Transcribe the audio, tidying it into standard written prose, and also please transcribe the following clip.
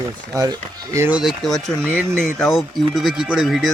আর এরও দেখতে পাচ্ছ নেট নেই, তাও ইউটিউবে কি করে ভিডিও।